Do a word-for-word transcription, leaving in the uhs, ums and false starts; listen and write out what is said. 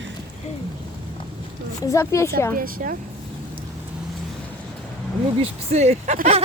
Zapiesia. Zapiesia. Lubisz psy.